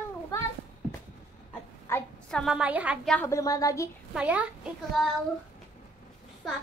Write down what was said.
Sama Maya aja belum lagi. Maya kalau.